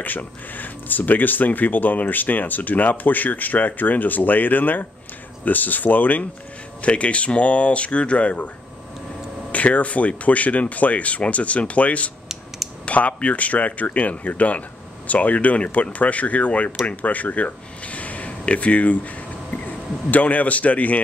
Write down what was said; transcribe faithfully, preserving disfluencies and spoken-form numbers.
It's the biggest thing people don't understand. So do not push your extractor in, just lay it in there. This is floating. Take a small screwdriver. Carefully push it in place. Once it's in place, pop your extractor in. You're done. That's all you're doing. You're putting pressure here while you're putting pressure here. If you don't have a steady hand,